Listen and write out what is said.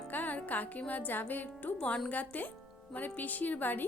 কাকা আর কাকিমা যাবে একটু বনগাঁতে, মানে পিসির বাড়ি।